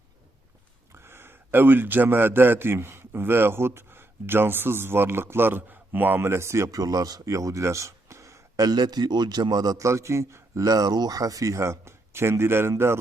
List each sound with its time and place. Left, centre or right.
0.9 s a man's voice: right
6.7 s speech: right
8.6 s a man's voice: right
9.7 s speech: right